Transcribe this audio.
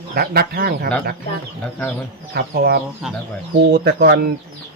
ดักทางครับ ดักทาง ดักทางมัน ครับเพราะว่า ดักไว้ ปูแต่ก่อน